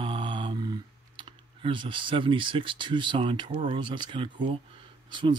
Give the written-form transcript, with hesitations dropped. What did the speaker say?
There's a 76 Tucson Toros. That's kind of cool. This one's